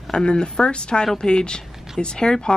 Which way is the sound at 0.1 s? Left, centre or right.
Left.